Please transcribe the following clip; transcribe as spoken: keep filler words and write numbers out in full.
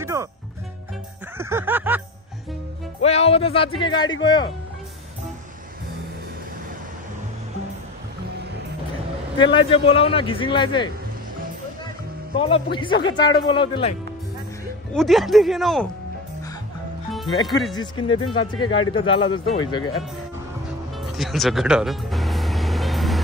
छिटो। ओए अब त साँच्चीकै गाडी गयो। त्यसलाई चाहिँ बोलाउन, घिसिङलाई चाहिँ तल पुगिसक्यो, चाँडो बोलाउ त्यसलाई। उ त्यहाँ देखेनौ म्याकुरी जिस्किँदै थियो नि, साँच्चीकै गाडी त जाला जस्तो भइसक्यो यार। त्यहाँ छ केटाहरू।